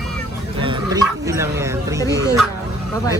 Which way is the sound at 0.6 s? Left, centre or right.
Centre.